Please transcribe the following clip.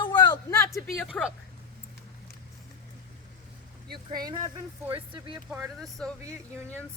World not to be a crook. Ukraine had been forced to be a part of the Soviet Union.